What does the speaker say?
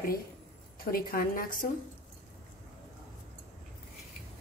આપણે થોડી ખાંડ નાખશું.